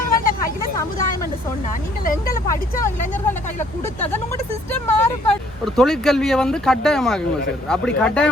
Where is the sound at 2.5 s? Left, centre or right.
Centre.